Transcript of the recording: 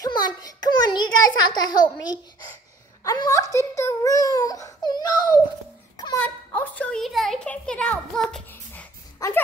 Come on, come on, you guys have to help me. I'm locked in the room. Oh no. Come on, I'll show you that I can't get out. Look, I'm trying.